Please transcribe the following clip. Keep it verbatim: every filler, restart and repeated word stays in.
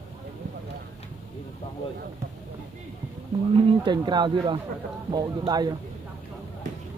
ចេញក្រៅទៀតបោកយកដៃ។